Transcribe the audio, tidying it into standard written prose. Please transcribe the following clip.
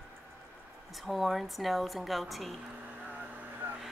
His horns, nose, and goatee.